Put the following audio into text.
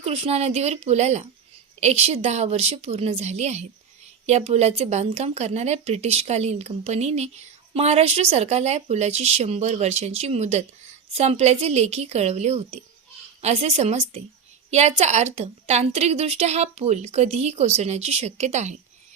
कृष्णा नदीवर पुलाला 110 वर्षे पूर्ण झाली आहेत. या पुलाचे बांधकाम करणाऱ्या ब्रिटिशकालीन कंपनीने महाराष्ट्र सरकारला या पुलाची 100 वर्षांची मुदत संपल्याचे लेखी कळवले होते, असे समजते. याचा अर्थ तांत्रिकदृष्ट्या हा पूल कधीही कोसळण्याची शक्यता आहे.